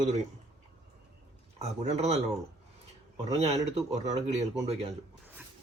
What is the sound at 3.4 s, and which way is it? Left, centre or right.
Speech, right.